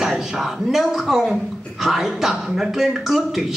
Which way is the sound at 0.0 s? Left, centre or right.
Centre.